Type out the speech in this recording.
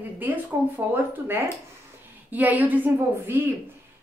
Desconforto, né? E aí eu desenvolvi.